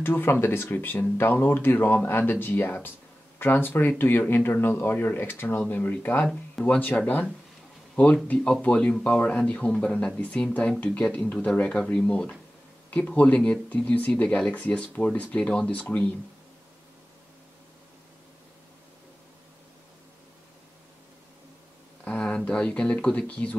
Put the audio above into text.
2 from the description, download the ROM and the GApps, transfer it to your internal or your external memory card. Once you are done, hold the up volume, power and the home button at the same time to get into the recovery mode. Keep holding it till you see the Galaxy S4 displayed on the screen. And you can let go the keys.